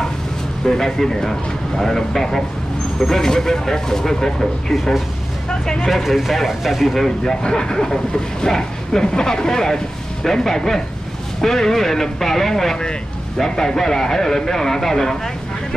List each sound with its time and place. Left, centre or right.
0.7 s speech: centre
5.9 s speech: centre
7.1 s speech: centre